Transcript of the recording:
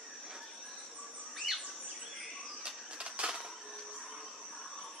(no speech)